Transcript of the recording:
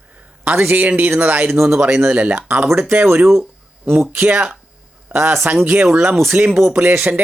അത് ചെയ്യേണ്ടിയിരുന്നതായിരുന്നു എന്ന് പറയുന്നതിലല്ല. അവിടുത്തെ ഒരു മുഖ്യ സംഖ്യയുള്ള മുസ്ലിം പോപ്പുലേഷന്റെ.